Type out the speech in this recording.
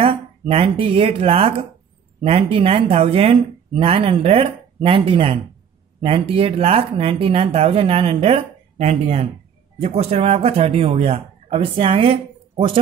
98,99,999, 98,99,999। ये question number आपका 13 हो गया। अब इससे आगे क्वेश्चन।